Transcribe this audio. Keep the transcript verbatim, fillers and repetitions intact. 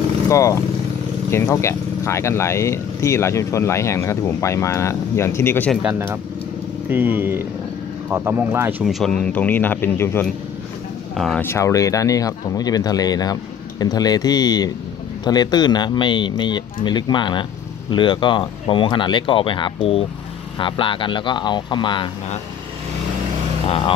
ก็ เห็นเขาแกะขายกันหลายที่หลายชุมชนหลายแห่งนะครับที่ผมไปมานะอย่างที่นี่ก็เช่นกันนะครับ ที่ เขาตะม่องไล่ชุมชนตรงนี้นะครับ เป็นชุมชน ชาวเลด้านนี้ครับ ตรงนู้นจะเป็นทะเลนะครับ เป็นทะเลที่ทะเลตื้นนะไม่ไม่ไม่ลึกมากนะเรือก็ประมงขนาดเล็กก็ออกไปหาปูหาปลากันแล้วก็เอาเข้ามานะ เอา